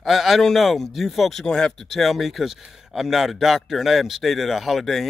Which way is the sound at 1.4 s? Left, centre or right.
Centre.